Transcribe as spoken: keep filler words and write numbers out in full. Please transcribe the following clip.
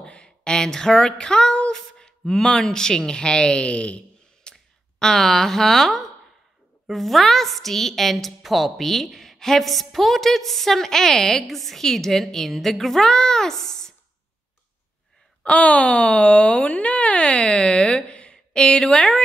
And her calf munching hay. Uh-huh. Rusty and Poppy have spotted some eggs hidden in the grass. Oh no, it